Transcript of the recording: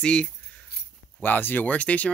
See? Wow, this is your workstation.